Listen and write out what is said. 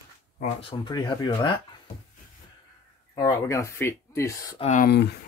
Right, so I'm pretty happy with that. All right, we're going to fit this.